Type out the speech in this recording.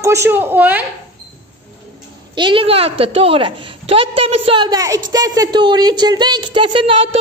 Qo'shuv 10 56, to'g'ri. To'rtta misolda ikkitasi to'g'ri yechildi, ikkitasi noto'g'ri.